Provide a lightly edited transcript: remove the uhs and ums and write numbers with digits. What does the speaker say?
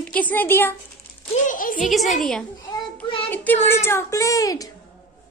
किसने दिया ये? किसने दिया इतनी बड़ी चॉकलेट?